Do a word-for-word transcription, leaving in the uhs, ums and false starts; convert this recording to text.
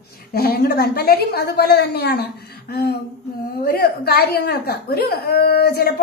Hanged man പലരും അതുപോലെ തന്നെയാണ്. ഒരു കാര്യങ്ങൾക്ക് ഒരു ചിലപ്പോൾ.